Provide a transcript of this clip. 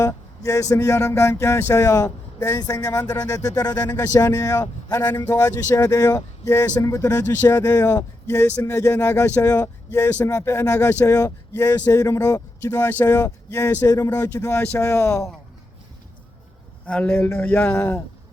예수님 여러분과 함께 하셔요. 내 인생 내 맘대로 내 뜻대로 되는 것이 아니에요. 하나님 도와주셔야 돼요. 예수님 붙들어 주셔야 돼요. 예수님에게 나가셔요. 예수님 앞에 나가셔요. 예수의 이름으로 기도하셔요. 예수의 이름으로 기도하셔요. 할렐루야.